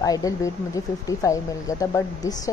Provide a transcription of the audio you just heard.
Idol wait मुझे 55 मिल गया था, बट this.